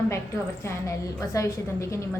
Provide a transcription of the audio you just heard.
Back to our channel. ಹೊಸ ವಿಷಯದೊಂದಿಗೆ ನಿಮ್ಮ.